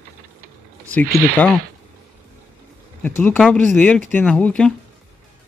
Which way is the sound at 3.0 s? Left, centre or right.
Centre.